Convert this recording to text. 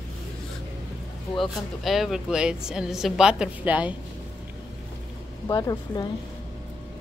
Welcome to Everglades, and there's a butterfly. Butterfly.